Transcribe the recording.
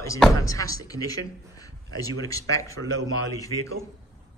Is in fantastic condition, as you would expect for a low mileage vehicle.